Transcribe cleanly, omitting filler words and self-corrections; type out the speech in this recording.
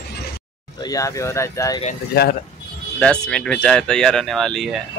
तो यहाँ पे हो रहा है चाय का इंतजार, 10 मिनट में चाय तैयार होने वाली है।